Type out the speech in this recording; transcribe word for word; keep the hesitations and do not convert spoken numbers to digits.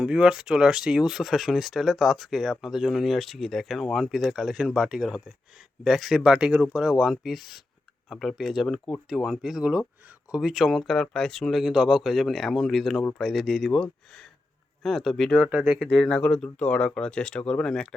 Viewers, চলে আসছি Yusuf fashion স্টাইলে। তো আজকে আপনাদের জন্য নিয়ে আসছি কি দেখেন, ওয়ান পিসের কালেকশন বাটিকের হবে। ব্যাকসিপ বাটিকের উপরে ওয়ান পিস আপনারা পেয়ে যাবেন। কুর্তি ওয়ান পিসগুলো খুবই চমৎকার, আর প্রাইস শুনলে কিন্তু অবাক হয়ে যাবেন, এমন রিজনেবল প্রাইসে দিয়ে দিব। হ্যাঁ, তো ভিডিওটা দেখে দেরি না করে দ্রুত অর্ডার করার চেষ্টা করবেন। আমি একটা।